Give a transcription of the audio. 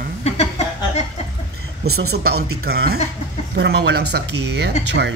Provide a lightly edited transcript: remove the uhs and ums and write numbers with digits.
Gustong sugpaunti ka? Para mawalang sakit? Char.